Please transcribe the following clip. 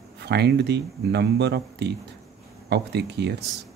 Find the number of teeth of the gears.